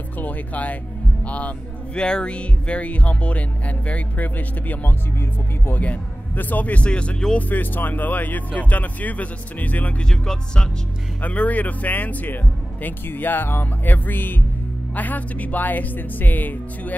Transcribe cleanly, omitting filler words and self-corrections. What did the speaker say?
Kolohe Kai. Very, very humbled and very privileged to be amongst you beautiful people again. This obviously isn't your first time though, eh? You've done a few visits to New Zealand because you've got such a myriad of fans here. Thank you. Yeah, I have to be biased and say to